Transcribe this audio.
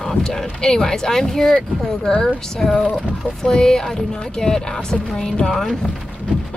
Often. Anyways, I'm here at Kroger, so hopefully I do not get acid rained on.